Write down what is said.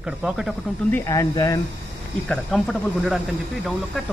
ఇక్కడ పాకెట్ ఒకటి ఉంటుంది. అండ్ then ఇక్కడ కంఫర్టబుల్గా ఉండడానికి అని చెప్పి డౌన్లో కట్.